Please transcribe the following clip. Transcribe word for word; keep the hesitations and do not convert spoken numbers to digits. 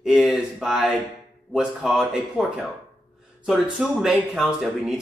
is by what's called a pour count. So the two main counts that we need